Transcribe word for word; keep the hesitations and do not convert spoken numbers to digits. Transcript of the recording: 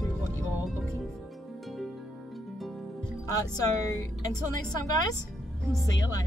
What you're looking for. Uh, so until next time, guys, see you later.